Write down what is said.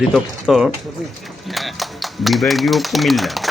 অধিদপ্তর, বিভাগীয় কুমিল্লা।